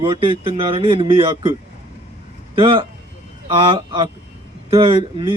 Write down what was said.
ఓటేస్తున్నారని ఇది మీ హక్కు. సో మీ.